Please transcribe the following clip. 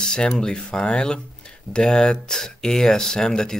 Assembly file that ASM, that